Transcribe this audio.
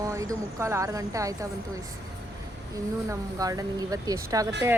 5:45, 6 ಗಂಟೆ ಆಯ್ತಾ ಬಂತು ಗೈಸ್. ಇನ್ನೂ ನಮ್ಮ ಗಾರ್ಡನಿಂಗ್ ಇವತ್ತು ಎಷ್ಟಾಗುತ್ತೆ.